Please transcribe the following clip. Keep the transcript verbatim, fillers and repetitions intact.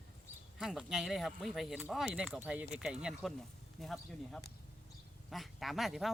ห้างบักใหญ่เลยครับไม่ไปเห็นบ่อยู่ในกอไผ่อยู่ไกลๆเฮียนคนบ่นี่ครับอยู่นี่ครับ มาตามมาสิพา